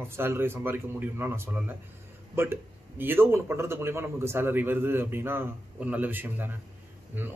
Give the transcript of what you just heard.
Salary சம்பாதிக்க முடியும்னா நான் சொல்லலை. பட் ஏதோ ஒன்று பண்ணுறது மூலிமா நமக்கு சேலரி வருது அப்படின்னா ஒரு நல்ல விஷயம் தானே.